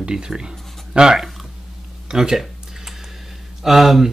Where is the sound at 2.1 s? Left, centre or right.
Centre.